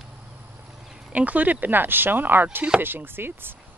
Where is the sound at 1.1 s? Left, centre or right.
Right.